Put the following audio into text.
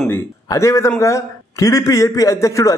అదేవిధంగా TDP AP అధ్యక్షుడు.